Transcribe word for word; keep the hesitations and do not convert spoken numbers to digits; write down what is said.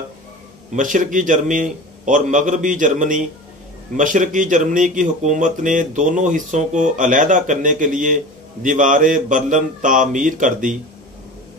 मशरकी Germany और मगरबी Germany. मशरकी Germany की हुकूमत ने दोनों हिस्सों को अलहदा करने के लिए दीवार बर्लिन तामीर कर दी।